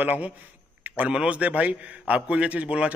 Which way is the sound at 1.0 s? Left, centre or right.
Right.